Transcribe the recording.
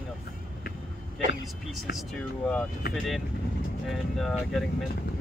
Of getting these pieces to fit in and getting